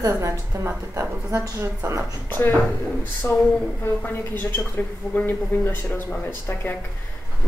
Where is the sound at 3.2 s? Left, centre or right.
Left.